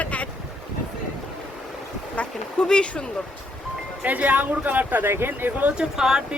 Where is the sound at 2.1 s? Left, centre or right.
Centre.